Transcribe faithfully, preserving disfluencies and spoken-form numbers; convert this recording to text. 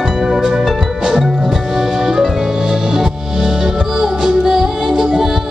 Looking back upon.